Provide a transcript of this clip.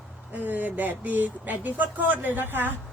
เออแดดดีแดดดีโคตรๆเลยนะคะ